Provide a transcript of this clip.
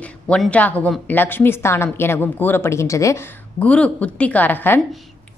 ஒன்றாகவும் லக்ஷ்மி ஸ்தானம் எனவும் கூறப்படுகின்றது. குரு புத்திகாரகன்.